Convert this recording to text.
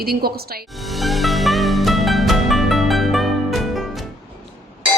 ఇది ఇంకొక స్టైల్.